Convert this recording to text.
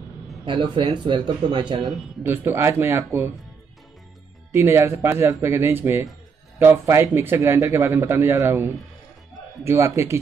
Hello friends, welcome to my channel. दोस्तों, आज मैं आपको 3000 से 5000 रुपये के रेंज में top 5 mixer grinder के बारे में बताने जा रहा हूँ, जो आपके।